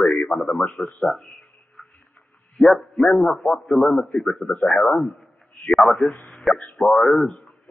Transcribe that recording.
Grave under the merciless sun. Yet men have fought to learn the secrets of the Sahara. Geologists, explorers,